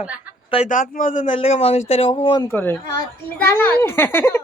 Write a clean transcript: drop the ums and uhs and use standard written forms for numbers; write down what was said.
তাই দাঁত মাজে না লেগে মানুষ তার অপমান করে। তুমি জানো।